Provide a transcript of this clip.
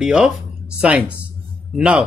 Of science. Now.